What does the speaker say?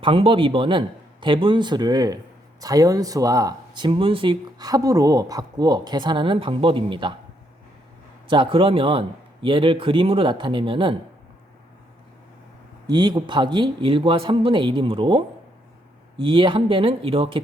방법 2번은 대분수를 자연수와 진분수의 합으로 바꾸어 계산하는 방법입니다. 자, 그러면 얘를 그림으로 나타내면은 2 곱하기 1과 3분의 1이므로 2의 한 배는 이렇게